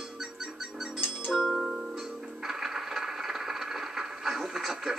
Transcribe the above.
I hope it's up there.